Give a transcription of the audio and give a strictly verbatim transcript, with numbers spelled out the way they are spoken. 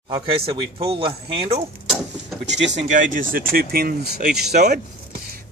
Okay, so we pull the handle, which disengages the two pins each side.